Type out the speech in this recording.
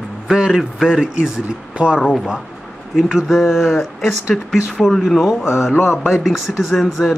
Very, very easily pour over into the estate, peaceful, law-abiding citizens.